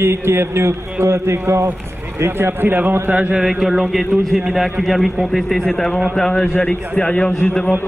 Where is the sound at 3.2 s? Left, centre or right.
Right.